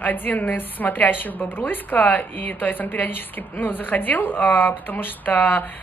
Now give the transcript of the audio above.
Один из смотрящих Бобруйска, и то есть он периодически, ну, заходил, потому что